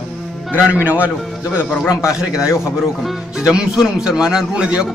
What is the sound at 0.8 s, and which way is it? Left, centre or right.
Speech, right.